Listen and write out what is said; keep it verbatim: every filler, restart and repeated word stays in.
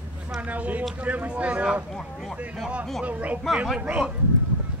Come on now, one, one, kid. We stay now. More, more, more, more. Little rope, Come on, Mike, more.